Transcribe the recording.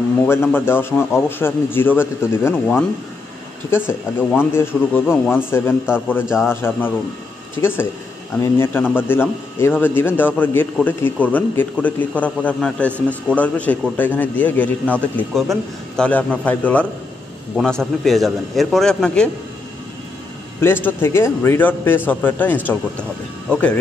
Mobile number দেওয়ার সময় অবশ্যই আপনি 0 ব্যতীত দিবেন, 1, ঠিক আছে? আগে 1 দিয়ে শুরু করবেন, 17, তারপরে যা আসে আপনার, ঠিক আছে? আমি এমনি একটা নাম্বার দিলাম, এইভাবে দিবেন। দেওয়ার পরে গেট কোডে ক্লিক করবেন। গেট কোডে ক্লিক করার পরে আপনার একটা SMS code আসবে, সেই কোডটা এখানে দিয়ে গেট it নাওতে click করবেন, তাহলে আপনার $5 বোনাস আপনি পেয়ে যাবেন। এরপরে আপনাকে প্লে স্টোর থেকে রিডট পে সফটওয়্যারটা ইনস্টল করতে হবে। ওকে।